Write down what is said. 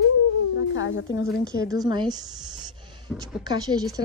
Pra cá já tem uns brinquedos mais, tipo, caixa.